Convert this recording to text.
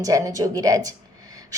যেন যোগীরাজ।